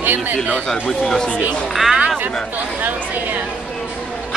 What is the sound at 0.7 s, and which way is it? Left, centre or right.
Speech, centre.